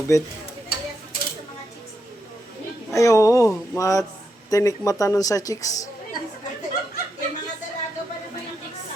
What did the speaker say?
Bit. Ay, oo. Matinik mata nun sa chicks. Mga dalaga pa naman ang chicks.